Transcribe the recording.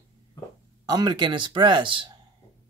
American Express.